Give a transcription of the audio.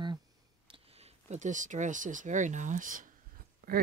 But this dress is very nice. Very.